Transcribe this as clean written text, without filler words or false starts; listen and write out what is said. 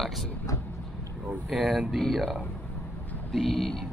Accident. And the